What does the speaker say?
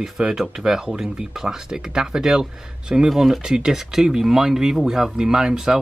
The third Doctor there holding the plastic daffodil. So we move on to disc 2, the Mind of Evil. We have the man himself,